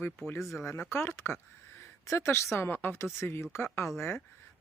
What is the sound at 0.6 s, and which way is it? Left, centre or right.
Speech, left.